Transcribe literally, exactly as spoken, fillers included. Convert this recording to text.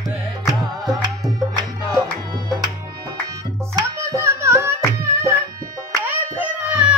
मैं जानता हूँ। सब ज़माने में फिरा।